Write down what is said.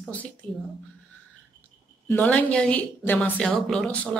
Positiva. No le añadí demasiado cloro, solamente.